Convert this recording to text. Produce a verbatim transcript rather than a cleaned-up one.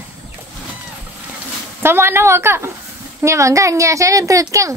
Sao mà nó có nhưng mà cái nhà sẽ được cái.